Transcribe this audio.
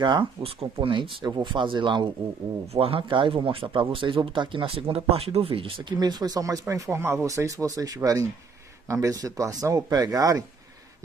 Os componentes, eu vou fazer lá vou arrancar e vou mostrar para vocês, vou botar aqui na segunda parte do vídeo. Isso aqui mesmo foi só mais para informar vocês, se vocês estiverem na mesma situação ou pegarem.